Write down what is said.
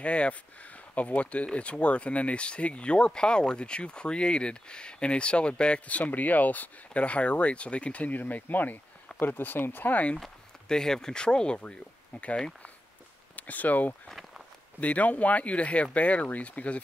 Half of what it's worth, and then they take your power that you've created and they sell it back to somebody else at a higher rate, so they continue to make money. But at the same time, they have control over you, okay? So they don't want you to have batteries because if